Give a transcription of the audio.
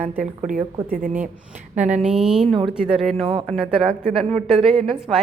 ಅಂತೇಳಿ ಕುಡಿಯೋಕೆ ಕೂತಿದ್ದೀನಿ. ನನ್ನನ್ನೇ ನೋಡ್ತಿದ್ದಾರೇನೋ ಅನ್ನೋ ಥರ ಆಗ್ತಿದೆ. ನಾನು ಮುಟ್ಟಿದ್ರೆ ಏನೋ ಸ್ಮೈಲ್.